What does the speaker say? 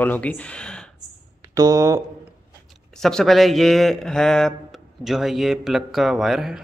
होगी। तो सबसे पहले ये है जो है ये प्लग का वायर है।